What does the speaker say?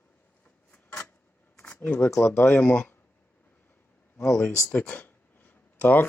І викладаємо на листик. Так.